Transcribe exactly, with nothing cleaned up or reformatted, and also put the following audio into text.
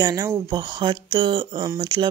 ना वो बहुत मतलब।